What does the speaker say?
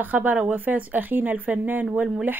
خبر وفاة أخينا الفنان والملحن.